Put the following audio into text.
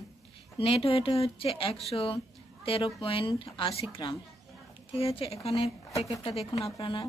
Net wait হচ্ছে 113.80 গ্রাম, ঠিক আছে। এখানে প্যাকেটটা দেখুন আপনারা।